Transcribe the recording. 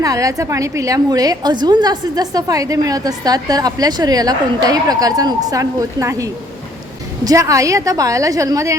नारळाचं पाणी पिल्यामुळे अजून जास्तीत जास्त फायदे मिळत असतात, तर आपल्या शरीराला कोणत्याही प्रकारचं नुकसान होत नाही. ज्या आई आता बाळाला जन्म देणार.